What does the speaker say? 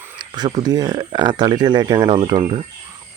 പക്ഷെ പുതിയ തളിരിലയൊക്കെ അങ്ങനെ വന്നിട്ടുണ്ട്.